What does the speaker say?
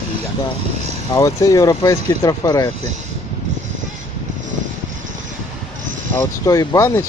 Так. А оце європейські трафарети. А от з тої баночки.